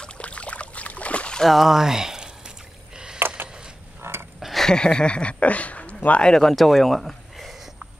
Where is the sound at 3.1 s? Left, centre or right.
Right.